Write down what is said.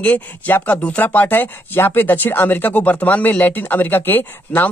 ये आपका दूसरा पार्ट है। यहाँ पे दक्षिण अमेरिका को वर्तमान में लैटिन अमेरिका के नाम।